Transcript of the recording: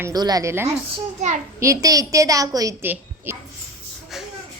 अंडूल आलेला ना. इथे इथे दाखव, इथे.